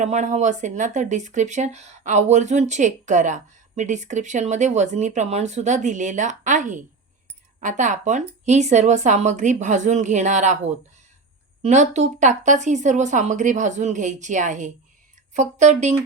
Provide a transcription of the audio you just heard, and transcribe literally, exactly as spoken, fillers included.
प्रमाण हवं असेल ना तर डिस्क्रिप्शन आवर्जून चेक करा. मी डिस्क्रिप्शनमध्ये वजनी प्रमाणसुद्धा दिलेलं आहे. आता आपण ही सर्व सामग्री भाजून घेणार आहोत. न तूप टाकताच ही सर्व सामग्री भाजून घ्यायची आहे. फक्त डिंक.